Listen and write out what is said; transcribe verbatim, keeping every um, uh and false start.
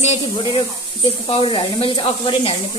मेथी भुटेर त्यसको पाउडर हाल्ने, मैले चाहिँ अकबरै नै हाल्ने।